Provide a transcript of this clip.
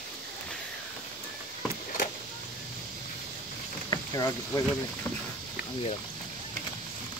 Here, I'll get, wait, wait, wait. I'll get it.